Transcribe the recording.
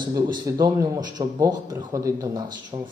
Собі усвідомлюємо, що Бог приходить до нас, що